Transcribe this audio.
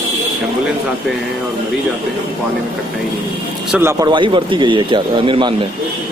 Ambulance आते हैं और मरीज आते हैं, उनको आने में कठिनाई नहीं है। सर, लापरवाही बरती गई है क्या निर्माण में?